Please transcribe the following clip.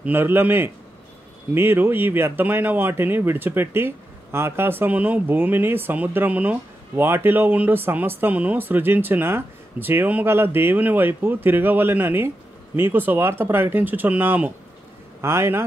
నరులమే. మీరు ఈ వ్యర్థమైన వాటిని విడిచిపెట్టి ఆకాశమును, భూమిని, సముద్రమును, వాటిలో ఉండు సమస్తమును సృజించిన జీవము గల దేవుని వైపు తిరగవలెనని మీకు సువార్త ప్రకటించుచున్నాము. ఆయన